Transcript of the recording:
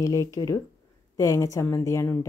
ഇതിലേക്കൊരു തേങ്ങ ചമ്മന്തിയാണ്.